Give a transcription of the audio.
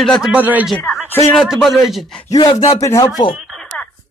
You're not the mother agent. Say you're not the mother agent. You have not been helpful.